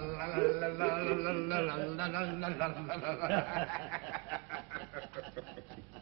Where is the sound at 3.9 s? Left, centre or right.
Centre.